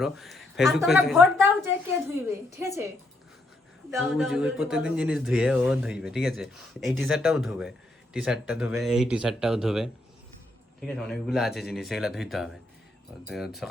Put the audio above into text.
Facebook page vote দাও যে কে ধুইবে, ঠিক আছে? ও প্রত্যেকদিন জিনিস ধুয়ে ও ধুইবে, ঠিক আছে? এই টি শার্টটাও ধুবে, টি শার্টটা ধুবে, এই টি শার্টটাও ধুবে, ঠিক আছে? অনেকগুলো আছে জিনিস, সেগুলো ধুইতে হবে। তো।